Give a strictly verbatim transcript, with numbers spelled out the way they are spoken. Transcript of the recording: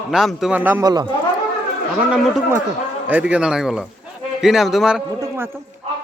নাম, তোমার নাম বলো। আমার নাম মুটুক মাহাতো। এইদিকে দাঁড়াই বলো, কি নাম তোমার? মুটুক মাহাতো।